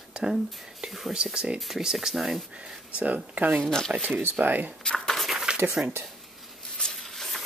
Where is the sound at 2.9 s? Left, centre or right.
Right.